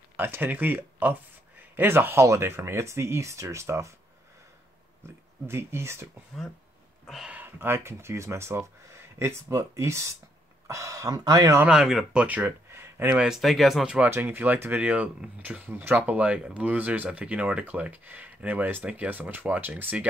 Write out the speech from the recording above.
Technically, it is a holiday for me. It's the Easter stuff. The Easter, what? I confuse myself. It's but East. I'm not even gonna butcher it. Anyways, thank you guys so much for watching. If you liked the video, drop a like. Losers, I think you know where to click. Anyways, thank you guys so much for watching. See you guys.